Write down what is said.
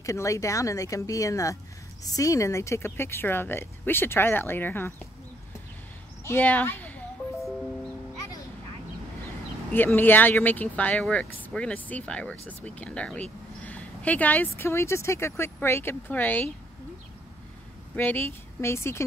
Can lay down and they can be in the scene and they take a picture of it. We should try that later, huh? Yeah. Yeah, you're making fireworks. We're going to see fireworks this weekend, aren't we? Hey guys, can we just take a quick break and pray? Ready? Macy, can